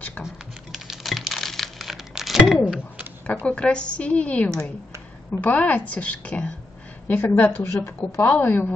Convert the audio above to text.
О, какой красивый! Батюшки! Я когда-то уже покупала его.